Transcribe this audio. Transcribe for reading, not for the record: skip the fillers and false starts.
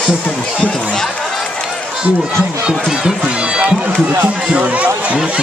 First on his kickoff. Score 10, 14, 13. Concord the chance here.